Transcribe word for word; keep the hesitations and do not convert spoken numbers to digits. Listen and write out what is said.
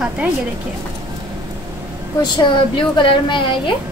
आते हैं। ये देखिए कुछ ब्लू कलर में है ये।